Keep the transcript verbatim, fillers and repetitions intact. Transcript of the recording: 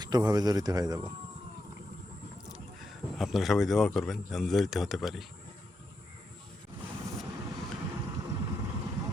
সুষ্ঠুভাবে জড়িত হয়ে যাব। আপনারা সবাই দোয়া করবেন যেন জড়িত হতে পারি।